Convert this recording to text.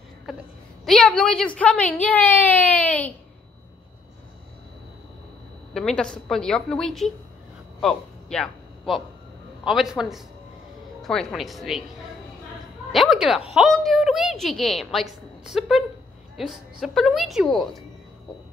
The Year of Luigi's coming! Yay! You mean the Super Year of Luigi? Oh, yeah. Well, August 2023. Then we get a whole new Luigi game, like Super Luigi World.